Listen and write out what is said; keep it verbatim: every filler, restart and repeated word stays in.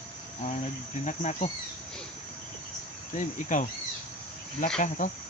Ah, nagtinak na ako. Same, ikaw. Black ka to?